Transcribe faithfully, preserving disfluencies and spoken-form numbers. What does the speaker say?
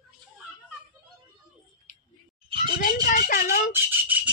उधर का चलो।